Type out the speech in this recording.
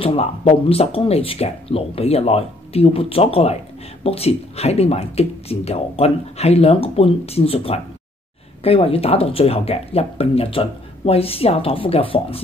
從南部50公里處嘅盧比日內調撥咗過嚟。目前喺利曼激戰嘅俄軍係兩個半戰術群，計劃要打到最後嘅一兵一卒，為斯亞托夫嘅防線。